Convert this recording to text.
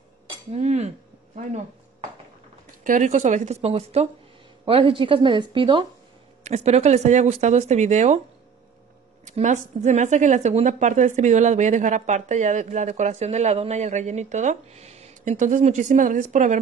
Ay, no. Qué rico, suavecito, esponjosito. Ahora sí, chicas, me despido. Espero que les haya gustado este video. Más, se me hace que la segunda parte de este video la voy a dejar aparte, ya de la decoración de la dona y el relleno y todo. Entonces, muchísimas gracias por haberme